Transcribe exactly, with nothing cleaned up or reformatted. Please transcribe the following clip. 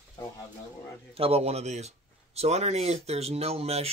I don't have another one around here. How about one of these? So underneath, there's no mesh.